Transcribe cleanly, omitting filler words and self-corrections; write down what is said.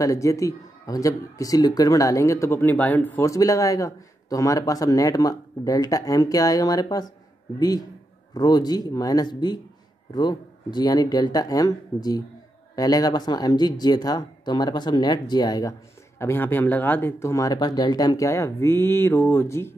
पहले जे थी, अब हम जब किसी लिक्विड में डालेंगे तो वो अपनी बायोएंट फोर्स भी लगाएगा। तो हमारे पास अब net delta M क्या आएगा हमारे पास, B rho g minus B rho g, यानी delta M G. पहले अगर पास हम एम जी जे था तो हमारे पास अब नेट जे आएगा। अब यहाँ पे हम लगा दें तो हमारे पास डेल्टा एम क्या आया, we रो ji.